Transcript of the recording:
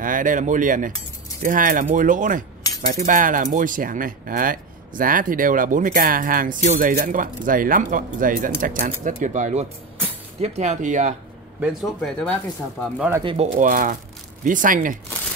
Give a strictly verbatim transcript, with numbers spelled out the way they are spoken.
Đấy, đây là môi liền này. Thứ hai là môi lỗ này. Và thứ ba là môi xẻng này. Đấy. Giá thì đều là bốn mươi k, hàng siêu dày dẫn các bạn, dày lắm các bạn, dày dẫn chắc chắn, rất tuyệt vời luôn. Tiếp theo thì à, bên shop về cho bác cái sản phẩm đó là cái bộ à, ví xanh này.